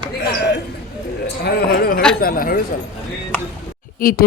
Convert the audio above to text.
हळू हळू हळू चाला, हळू चाला. इथे.